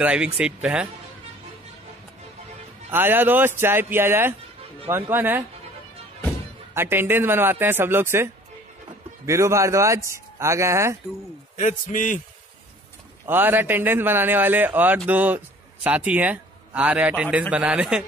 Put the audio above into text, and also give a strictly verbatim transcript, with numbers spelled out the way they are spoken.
Driving seat पे हैं। आ जा दोस्त, चाय पिया जाए। कौन कौन है? अटेंडेंस बनवाते हैं सब लोग से। बीरू भारद्वाज आ गए हैं। It's me. और अटेंडेंस बनाने वाले और दो साथी हैं, आ रहे अटेंडेंस बनाने।